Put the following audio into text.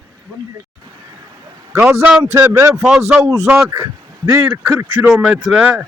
Gaziantep'e fazla uzak değil, 40 kilometre.